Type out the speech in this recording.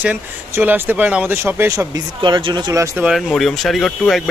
চলে আসতে পারেন আমাদের শপে, সব ভিজিট করার জন্য চলে আসতে পারেন মরিয়ম শাড়িঘর 2 1।